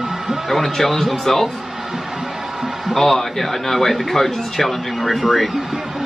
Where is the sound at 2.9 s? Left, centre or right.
Centre.